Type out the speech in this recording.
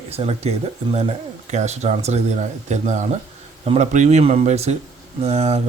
Select ചെയ്ത് ഇന്ന് തന്നെ ക്യാഷ് ട്രാൻസ്ഫർ ചെയ്ത് തരുന്നതാണ്. നമ്മുടെ പ്രീമിയം മെമ്പേഴ്സ്.